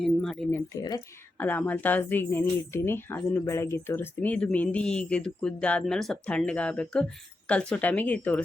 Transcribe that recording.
ಮಾಡೀನಿ ಅಂತೇಳಿ. ಅದು ಆಮೇಲೆ ತಾಸು ಈಗ ನೆನೆ ಇಟ್ಟೀನಿ, ಅದನ್ನು ಬೆಳಗ್ಗೆ ತೋರಿಸ್ತೀನಿ. ಇದು ಮೆಹಂದಿ ಈಗ ಇದು ಕುದ್ದಾದ್ಮೇಲೆ ಸ್ವಲ್ಪ ತಣ್ಣಗಾಗಬೇಕು, ಕಲಸೋ ಟೈಮಿಗೆ ತೋರಿಸ್ತೀನಿ.